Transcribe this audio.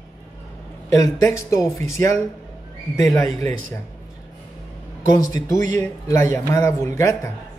El texto oficial de la Iglesia constituye la llamada Vulgata.